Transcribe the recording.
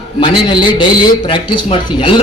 ಮನೆಯಲ್ಲಿ daily practice ಮಾಡ್ತೀವಿ ಎಲ್ಲರೂ.